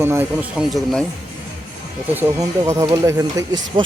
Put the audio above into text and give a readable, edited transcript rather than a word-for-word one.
নাই, কোনো সংযোগ নাই। অথচ ওখান থেকে কথা বললে এখান থেকে স্পষ্ট।